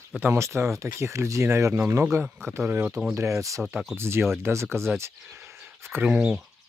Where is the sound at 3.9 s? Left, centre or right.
Right.